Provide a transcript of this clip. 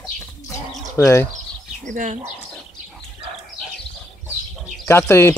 Hej. Jden. Katrin,